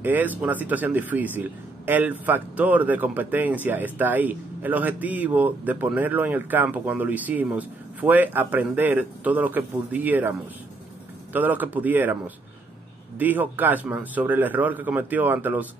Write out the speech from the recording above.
Es una situación difícil. El factor de competencia está ahí. El objetivo de ponerlo en el campo cuando lo hicimos fue aprender todo lo que pudiéramos. Todo lo que pudiéramos, dijo Cashman sobre el error que cometió ante los